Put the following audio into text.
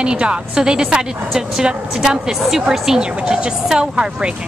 Many dogs. So they decided to dump this super senior, which is just so heartbreaking.